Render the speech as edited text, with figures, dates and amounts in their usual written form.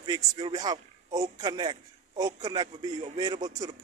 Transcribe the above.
Weeks we will have OConnect. OConnect will be available to the